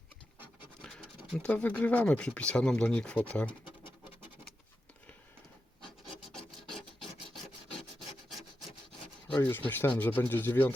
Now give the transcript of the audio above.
No to wygrywamy przypisaną do niej kwotę. O, już myślałem, że będzie dziewiątka.